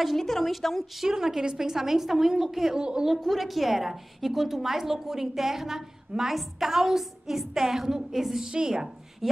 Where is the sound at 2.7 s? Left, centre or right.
Centre.